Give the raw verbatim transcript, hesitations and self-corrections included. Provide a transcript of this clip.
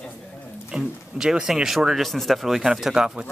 And Jay was saying your shorter distance stuff really kind of took off with.